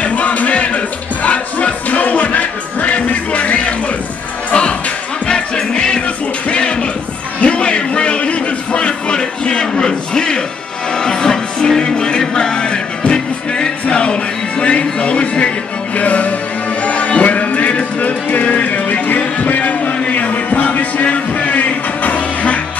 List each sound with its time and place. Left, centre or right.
0.0 s music: left
5.2 s music: centre; by 20.8 s left
21.0 s music: left